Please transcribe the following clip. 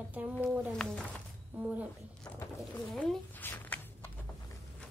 Te mura, mura, mura.